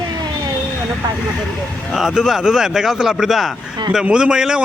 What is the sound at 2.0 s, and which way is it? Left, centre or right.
A man's voice, centre.